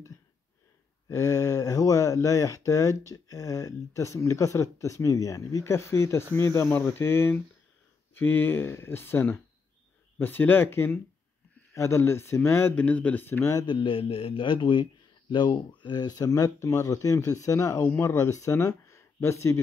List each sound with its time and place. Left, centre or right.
1.0 s speech: left
12.8 s speech: centre
13.7 s a man's voice: left
16.5 s speech: left